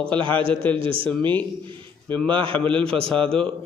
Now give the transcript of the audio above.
ഹാജത്തിൽ ജിസ്മി മിമ്മ ഹമലുൽ ഫസാദു.